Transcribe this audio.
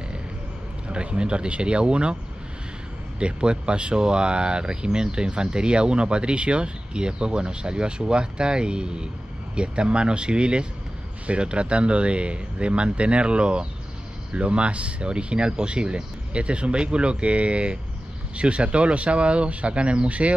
El Regimiento de Artillería 1, después pasó al Regimiento de Infantería 1 Patricios y después, bueno, salió a subasta y está en manos civiles, pero tratando de mantenerlo lo más original posible. Este es un vehículo que se usa todos los sábados acá en el museo.